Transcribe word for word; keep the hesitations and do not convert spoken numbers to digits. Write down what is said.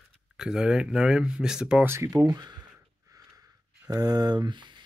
'Cause I don't know him, Mister Basketball. Um,